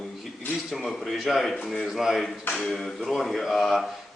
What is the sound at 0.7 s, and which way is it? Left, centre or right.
A man's voice, centre.